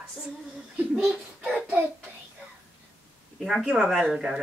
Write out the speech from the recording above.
Miksi tytöt ei käy? Ihan kiva välillä käydä.